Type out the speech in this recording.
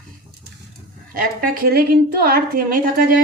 একটা খেলে কিন্তু আর থেমে থাকা যায়।